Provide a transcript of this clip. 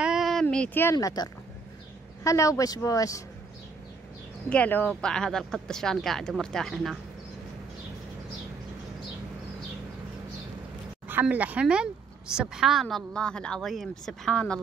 200 متر. هلا وبشبوش. قالوا باع هذا القط شلون قاعد ومرتاح هنا. حمله حمل، سبحان الله العظيم، سبحان الله.